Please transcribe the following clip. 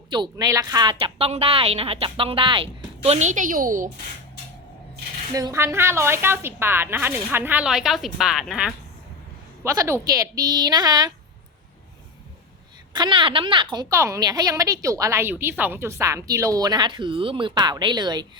จุกๆ ในราคาจับต้องได้นะคะ จับต้องได้ ตัวนี้จะอยู่ 1,590 บาทนะคะ 1,590 บาทนะคะ วัสดุเกรดดีนะคะ ขนาดน้ำหนักของกล่องเนี่ย ถ้ายังไม่ได้จุอะไรอยู่ที่ 2.3 กิโลนะคะ ถือมือเปล่าได้เลย